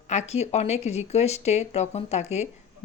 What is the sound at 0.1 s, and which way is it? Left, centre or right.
Speech, left.